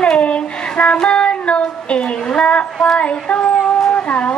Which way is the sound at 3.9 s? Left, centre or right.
Left.